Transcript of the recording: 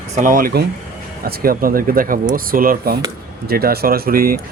আসসালামু আলাইকুম। আজকে আপনাদেরকে দেখাবো সোলার পাম্প, যেটা সরাসরি